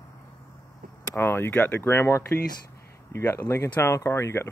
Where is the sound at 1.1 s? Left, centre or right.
Left.